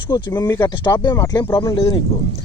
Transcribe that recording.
చూసుకోవచ్చు. మీకు అట్లా స్టాప్ ఏం అట్లేం ప్రాబ్లం లేదు నీకు.